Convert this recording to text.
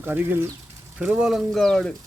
அருகில் Thiruvalangadu.